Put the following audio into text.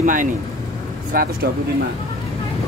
Ini 125.